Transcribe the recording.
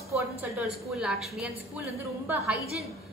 ஸ்போர்ட்னு சொல்லிட்டு ஒரு school. Actually அந்த ஸ்கூல் வந்து ரொம்ப ஹைஜீன்.